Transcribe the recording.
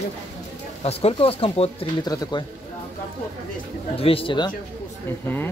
А сколько у вас компот 3 литра такой? Компот 200. 200, да? Очень вкусный. Угу.